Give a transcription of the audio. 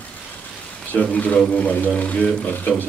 기자분들하고 만나는 게 맞다고.